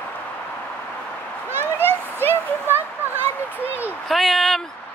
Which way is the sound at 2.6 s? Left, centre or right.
Right.